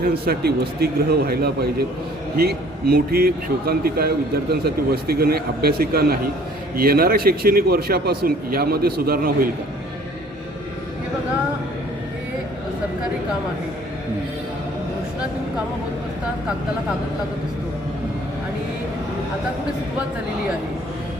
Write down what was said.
विद्यार्थ्यांसाठी वसतिगृह व्हायला पाहिजेत. ही मोठी शोकांतिका आहे. विद्यार्थ्यांसाठी वसतिगृह नाही, अभ्यासिका नाही. येणाऱ्या शैक्षणिक वर्षापासून यामध्ये सुधारणा होईल का? हे बघा, हे सरकारी काम आहे. घोषणा देऊन कामं होत नसतात, कागदाला कागद लागत असतो आणि आता कुठे सुरुवात झालेली आहे.